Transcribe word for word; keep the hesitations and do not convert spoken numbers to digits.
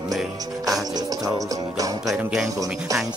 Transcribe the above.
Me. I just told you don't play them games with me. I ain't.